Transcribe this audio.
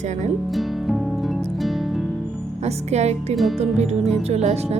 Channel. আজকে আরেকটি নতুন ভিডিও নিয়ে চলে আসলাম।